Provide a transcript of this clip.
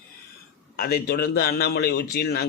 அதைத் தொடர்ந்து அண்ணாமலை உச்சியில் நாங்கள்.